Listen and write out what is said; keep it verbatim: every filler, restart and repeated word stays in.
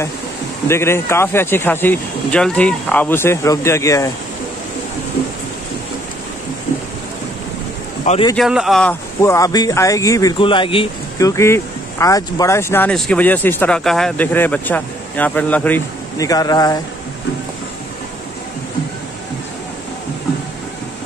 देख रहे हैं काफी अच्छी खासी जल थी, अब उसे रोक दिया गया है। और ये जल आ, अभी आएगी, बिल्कुल आएगी, क्योंकि आज बड़ा स्नान इसकी वजह से इस तरह का है। देख रहे हैं बच्चा यहाँ पर लकड़ी निकाल रहा है।